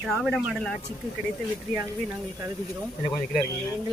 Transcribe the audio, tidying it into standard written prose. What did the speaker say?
திராவிட model ஆட்சிக்கு கிடைத்த வெற்றியாகவே நாங்கள் கருதுகிறோம். எங்கள்.